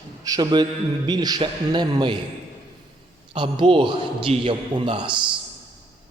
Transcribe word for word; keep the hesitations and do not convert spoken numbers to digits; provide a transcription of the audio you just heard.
Щоб більше не ми, а Бог діяв у нас.